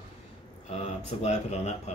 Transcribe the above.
I'm so glad I put it on that pile.